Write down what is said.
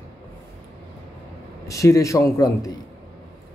শিরে সংক্রান্তি।